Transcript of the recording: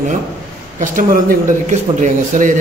Customer வந்து எங்கள்கிட்ட request பண்ணுறாங்க சில ஏரியா.